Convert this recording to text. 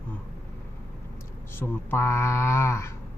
ส่งปลา